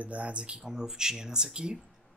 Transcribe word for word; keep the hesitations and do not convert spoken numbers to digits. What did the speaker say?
Aqui como eu tinha nessa aqui.